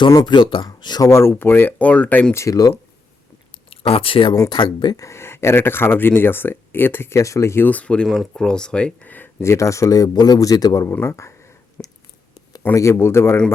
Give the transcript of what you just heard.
জনপ্রিয়তা সবার উপরে অল টাইম ছিল, আছে এবং থাকবে। এর একটা খারাপ জিনিস আছে, এ থেকে আসলে হিউজ পরিমাণ ক্রস হয়, যেটা আসলে বলে বুঝাতে পারবো না। অনেকে বলতে পারেন।